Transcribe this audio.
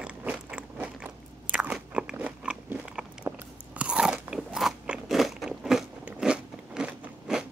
(no speech)